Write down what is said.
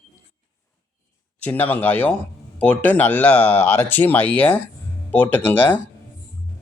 சின்ன வெங்காயம் போட்டு நல்லா அரைச்சி மைய போட்டுக்குங்க.